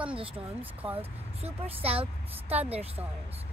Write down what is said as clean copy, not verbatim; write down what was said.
Thunderstorms called supercell thunderstorms.